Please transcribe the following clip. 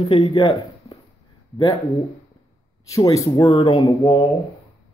Okay, you got that choice word on the wall.